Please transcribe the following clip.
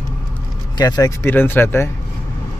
कैसा एक्सपीरियंस रहता है।